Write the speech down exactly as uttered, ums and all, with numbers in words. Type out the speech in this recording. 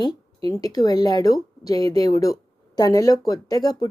ఇంటికి వెళ్ళాడు జయదేవుడు. తనలో కొత్తగా.